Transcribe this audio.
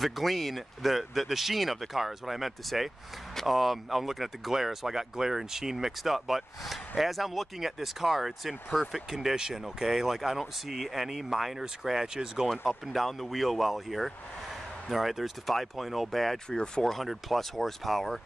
The glean, the sheen of the car is what I meant to say. I'm looking at the glare, so I got glare and sheen mixed up. But as I'm looking at this car, it's in perfect condition, okay? Like, I don't see any minor scratches going up and down the wheel well here. All right, there's the 5.0 badge for your 400 plus horsepower.